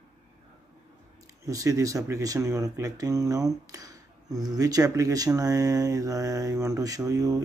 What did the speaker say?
You see this application you are collecting now. Which application I want to show you.